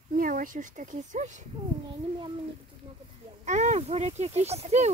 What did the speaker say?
Miałaś już takie coś? Nie, nie miałam nigdy nawet białego. A, worek jakiś z tyłu.